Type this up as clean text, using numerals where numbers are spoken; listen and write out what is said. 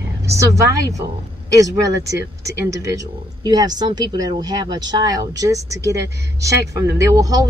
Survival is relative to individuals. You have some people that will have a child just to get a check from them. They will hold